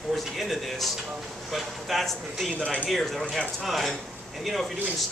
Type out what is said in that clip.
Towards the end of this, but that's the theme that I hear is I don't have time. And you know, if you're doing